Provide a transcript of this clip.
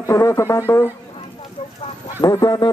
Puluh Komando. Meja.